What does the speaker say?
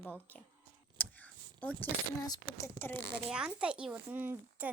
Футболки. Окей, у нас буде три варіанти, і один.